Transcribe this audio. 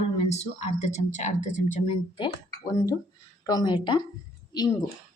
ಮೆಣಸು ಅರ್ಧ ಚಮಚ, ಅರ್ಧ ಚಮಚ ಮೆಂತ್ಯ, ಒಂದು ಟೊಮೆಟೊ, ಇಂಗು.